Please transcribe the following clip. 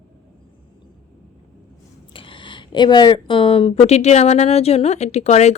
এবার বটিটি বানানোর জন্য একটি কড়াই।